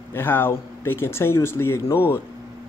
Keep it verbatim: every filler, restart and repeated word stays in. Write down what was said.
And how they continuously ignored.